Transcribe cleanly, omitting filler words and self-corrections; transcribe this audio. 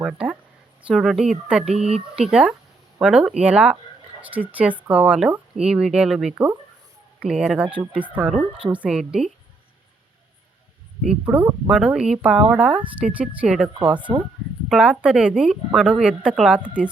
అనమాట. చూడండి, ఇంత నీట్గా మనం ఎలా స్టిచ్ చేసుకోవాలో ఈ వీడియోలో మీకు క్లియర్గా చూపిస్తాను, చూసేయండి. ఇప్పుడు మనం ఈ పావడ స్టిచ్చింగ్ చేయడం కోసం క్లాత్ అనేది మనం ఎంత క్లాత్.